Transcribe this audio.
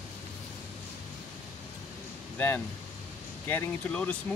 Then, getting into Lotus.